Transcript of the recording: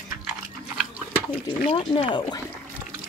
I do not know.